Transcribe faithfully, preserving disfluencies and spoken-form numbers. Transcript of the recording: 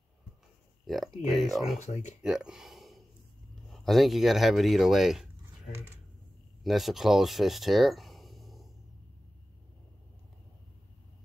Yeah, there you go. Yeah, it looks like. Yeah. I think you gotta have it either way. Right. And that's a closed fist here.